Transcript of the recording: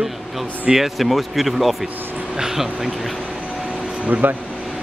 He has the most beautiful office. Thank you. Goodbye.